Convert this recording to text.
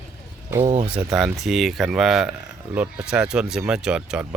โอ้ สถานที่คันว่ารถประชาชนสิมาจอด จอดบ่